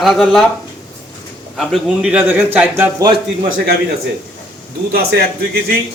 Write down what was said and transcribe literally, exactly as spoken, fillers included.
হাজার লাভ। আপনি গুন্ডিটা দেখেন, চার দাঁত বয়স, তিন মাসে গাভীন আছে, দুধ আছে এক দুই কেজি।